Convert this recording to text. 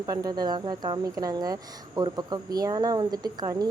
பண்ணுறதை தாங்க காமிக்கிறாங்க. ஒரு பக்கம் வியானா வந்துட்டு கனி.